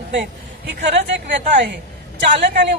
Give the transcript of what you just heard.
नाहीत. ही खरंच एक व्यथा आहे. चालक आणि